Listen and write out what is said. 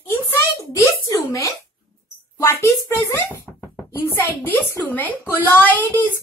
Inside this lumen, what is present? Inside this lumen, colloid is